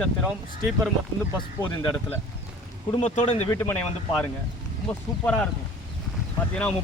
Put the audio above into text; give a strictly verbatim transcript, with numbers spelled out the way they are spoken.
சத்திரம் ஸ்ரீபெரும்புத்தூர்லேருந்து bus போகுது இந்த இடத்துல. குடும்பத்தோடு இந்த வீட்டு மனையை வந்து பாருங்கள், ரொம்ப சூப்பராக இருக்கும். பார்த்தீங்கன்னா.